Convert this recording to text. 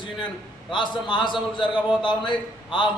Union రాష్ట్ర మహాసభలు జరగబోతా ఉన్నాయి. ఆ.